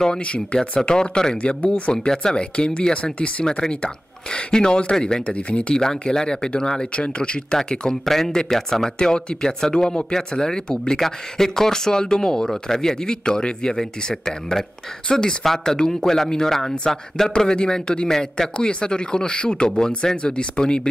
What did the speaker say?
In piazza Tortora, in via Bufo, in piazza Vecchia e in via Santissima Trinità. Inoltre diventa definitiva anche l'area pedonale centro città che comprende piazza Matteotti, piazza Duomo, piazza della Repubblica e corso Aldo Moro tra via di Vittorio e via 20 Settembre. Soddisfatta dunque la minoranza dal provvedimento di Mette, a cui è stato riconosciuto buonsenso e disponibilità.